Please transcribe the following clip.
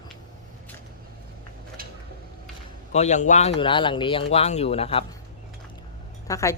ก็ยังว่างอยู่นะ หลังนี้ยังว่างอยู่นะครับ ถ้าใคร